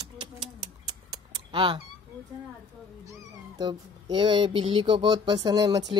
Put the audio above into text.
हाँ, तो ये बिल्ली को बहुत पसंद है मछली।